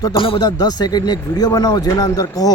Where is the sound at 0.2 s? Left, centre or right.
Left.